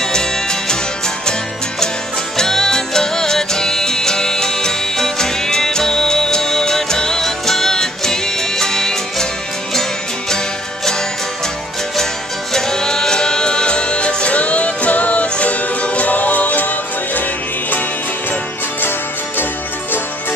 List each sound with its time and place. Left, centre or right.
0.0 s music: centre
2.3 s music: centre
12.5 s music: centre; by 17.2 s left
18.8 s music: left